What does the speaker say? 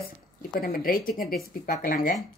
இப்போ நம்ம try chicken recipe பார்க்கலாங்க.